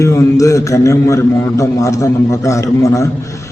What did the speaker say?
இது வந்து கன்னியாகுமரி மாவட்டம் மார்த்தாண்டம் பக்கம் அருமனை.